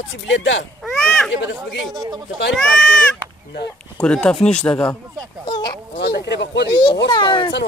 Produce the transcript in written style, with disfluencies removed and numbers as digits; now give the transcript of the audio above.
چی بلێت دا بەدەست بگری دەتوانی پارکۆرێ؟ کورە تەفنیش دەکا. وەڵا دەکرێ بە خۆت بی هۆرس پاوەر چەند.